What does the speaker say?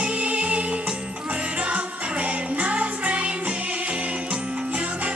Rudolph the red-nosed reindeer, you'll get.